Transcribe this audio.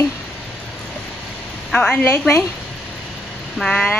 เอาอันเล็กไหม มา